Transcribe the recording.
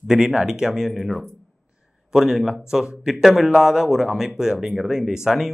திடீர்னு அடிக்காமையே நின்றுடும். புரிஞ்சுதுங்களா? ஸோ திட்டமில்லாத ஒரு அமைப்பு அப்படிங்கிறது இந்த சனி.